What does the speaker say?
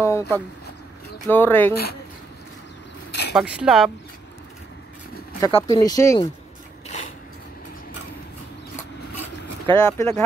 Pag flooring, pag slab, saka finishing. Kaya.